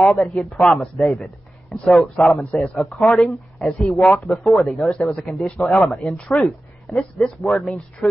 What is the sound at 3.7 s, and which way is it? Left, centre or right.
Speech, centre.